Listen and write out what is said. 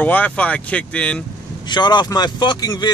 Wi-Fi kicked in, shut off my fucking video.